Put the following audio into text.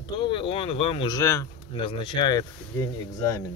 Готовы, он вам уже назначает день экзамена.